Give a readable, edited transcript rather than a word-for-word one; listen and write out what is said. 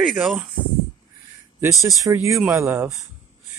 Here you go. This is for you, my love.